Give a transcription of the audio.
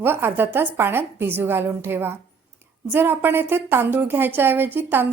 व अर्धा तास पाण्यात भिजू घालून ठेवा. जर आपण येथे तांदूळ घ्यायच्या ऐवजी तांदूळ